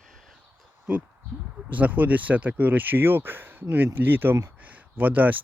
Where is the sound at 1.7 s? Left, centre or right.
Right.